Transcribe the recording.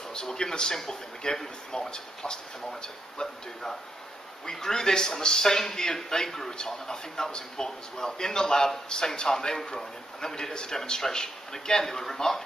So we'll give them the simple thing. We gave them the thermometer, the plastic thermometer, let them do that. We grew this on the same gear that they grew it on, and I think that was important as well. In the lab, at the same time they were growing it, and then we did it as a demonstration. And again, they were remarkably